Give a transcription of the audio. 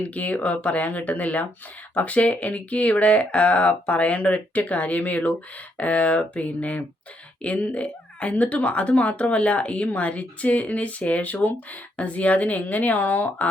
എനിക്ക് പറയാൻ കിട്ടുന്നില്ല. പക്ഷേ എനിക്ക് ഇവിടെ പറയേണ്ട ഒരൊറ്റ കാര്യമേ ഉള്ളൂ. പിന്നെ എന്നിട്ടും അത് മാത്രമല്ല, ഈ മരിച്ചതിന് ശേഷവും സിയാദിന് എങ്ങനെയാണോ